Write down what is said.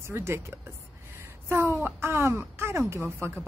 It's ridiculous. So, I don't give a fuck about